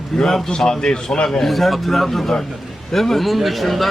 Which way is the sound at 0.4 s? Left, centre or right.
Left.